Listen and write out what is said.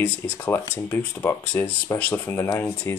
Is collecting booster boxes, especially from the 90s.